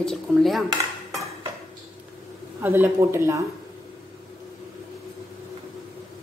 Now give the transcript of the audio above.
வச்சுருக்கோம் இல்லையா, அதில் போட்டுடலாம்.